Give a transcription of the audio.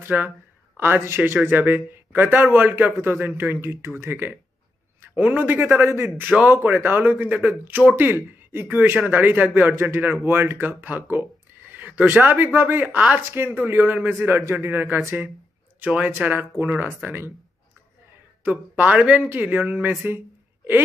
আজ শেষ হয়ে যাবে কাতার ওয়ার্ল্ড কাপ 2022 থেকে। অন্যদিকে তারা যদি ড্র করে তাহলেও কিন্তু একটা জটিল ইকুয়েশনে দাঁড়িয়ে থাকবে আর্জেন্টিনার ওয়ার্ল্ড কাপ ভাগ্য। তো স্বাভাবিকভাবেই আজ কিন্তু লিওনেল মেসির আর্জেন্টিনার কাছে জয় ছাড়া কোনো রাস্তা নেই। তো পারবেন কি লিওনেল মেসি? এই